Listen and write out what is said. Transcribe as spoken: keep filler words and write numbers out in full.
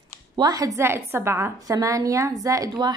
واحد زائد سبعة ثمانية زائد واحد.